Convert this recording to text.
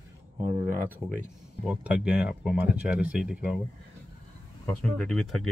और रात हो गई, बहुत थक गए हैं, आपको हमारे चेहरे से ही दिख रहा होगा। कॉस्मिक लेडी भी थक गई।